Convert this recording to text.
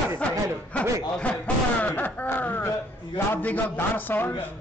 Wait. I was like, wait, you got Y'all dig up dinosaurs?